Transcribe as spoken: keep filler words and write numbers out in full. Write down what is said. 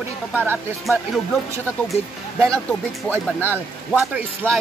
Dito para at least ilublob ko siya sa tubig dahil ang tubig po ay banal. Water is life.